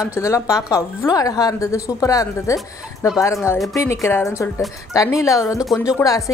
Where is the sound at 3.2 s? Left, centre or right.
Left.